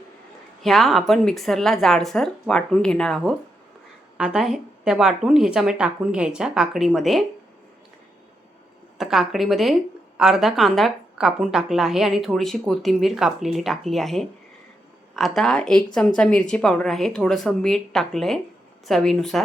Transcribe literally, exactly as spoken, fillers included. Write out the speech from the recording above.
ह्या आपण मिक्सरला जाडसर वाटून घेणार आहोत. आता त्या वाटून ह्याच्यामध्ये टाकून घ्यायच्या काकडीमध्ये. तर काकडीमध्ये अर्धा कांदा कापून टाकला आहे आणि थोडीशी कोथिंबीर कापलेली टाकली आहे. आता एक चमचा मिरची पावडर आहे, थोडंसं मीठ टाकलं आहे चवीनुसार.